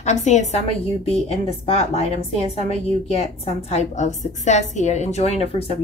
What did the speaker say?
I'm seeing some of you be in the spotlight. I'm seeing some of you get some type of success here, enjoying the fruits of